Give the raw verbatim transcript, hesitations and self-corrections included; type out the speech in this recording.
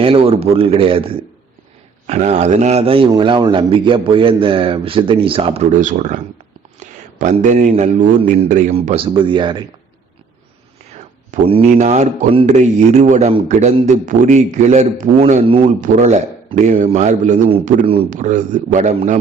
மேலே ஒரு பொருள் கிடையாது. ஆனால் அதனால தான் இவங்கெல்லாம் அவனை நம்பிக்கையாக போய் அந்த விஷத்தை நீ சாப்பிட்டு விட சொல்கிறாங்க. பந்தனை நல்லூர் நின்ற எம் பசுபதியாரை பொன்னினார் கொன்றை இருவடம் கிடந்து பொறி கிளர் பூன நூல் புரள, அப்படியே மார்பில் வந்து முப்புரி நூல் புரளுது. வடம்னா.